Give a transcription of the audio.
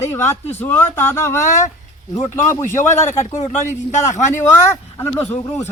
વાત તું શું તાતા હવે રોટલો પૂછ્યો હોય તારે કટકો રોટલાની ચિંતા રાખવાની હોય અને પેલો છોકરો.